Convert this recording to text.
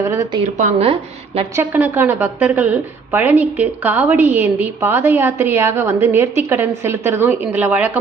விரதத்தை இருப்பாங்க. லட்சக்கணக்கான பக்தர்கள் பழனிக்கு காவடி ஏந்தி பாத யாத்திரையாக வந்து நேர்த்திக்கடன் செலுத்துறதும் இதில் வழக்கம்.